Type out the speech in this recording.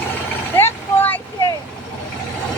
দেখবো আইছে।